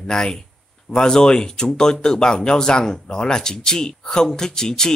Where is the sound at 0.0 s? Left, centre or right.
Centre.